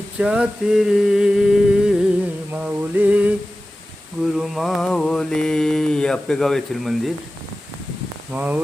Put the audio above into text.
चातिरी माऊली गुरु माऊली. आपेगाव येथील मंदिर.